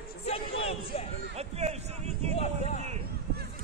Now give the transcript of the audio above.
Сядь глубже! Матвей, в середину уйди!